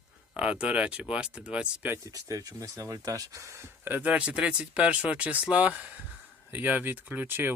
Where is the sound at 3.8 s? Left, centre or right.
Right.